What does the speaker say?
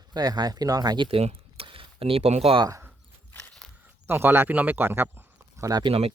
เพื่อให้หายพี่น้องหายคิดถึง วันนี้ผมก็ ต้องขอลาพี่น้องไปก่อนครับ ขอลาพี่น้องไป